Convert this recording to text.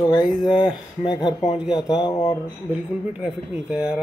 तो गाइज़ मैं घर पहुंच गया था और बिल्कुल भी ट्रैफिक नहीं था यार।